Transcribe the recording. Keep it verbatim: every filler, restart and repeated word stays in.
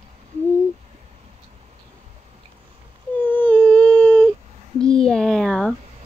Mm. Yeah.